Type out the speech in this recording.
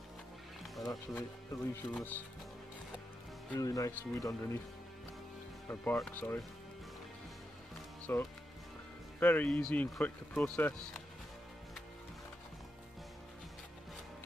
And actually it leaves you with this really nice wood underneath, or bark, sorry. So very easy and quick to process.